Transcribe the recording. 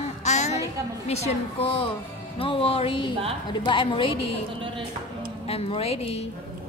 Ang mission ko. No worry. O, diba? I'm ready. I'm ready.